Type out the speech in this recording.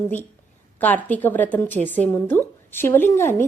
కార్తీక వ్రతం చేసే ముందు శివలింగాన్ని